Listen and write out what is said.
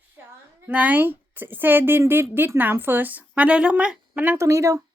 ไหน Say ditt namn först. มาเลยเร็วมา มานั่งตรงนี้เร็ว